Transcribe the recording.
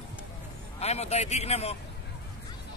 Ajmo da je dignemo.